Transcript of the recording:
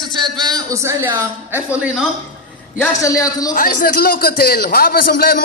36 og særlig F. Lino. Hjartaliga til lukku. Eisini til lukku til HB, sum bleiv.